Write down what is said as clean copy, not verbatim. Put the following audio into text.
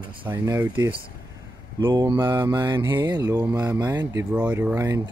I say no disc lawnmower man here. Lawnmower man did ride around.